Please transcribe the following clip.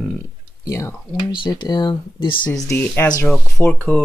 Yeah, where is it? This is the ASRock 4-core.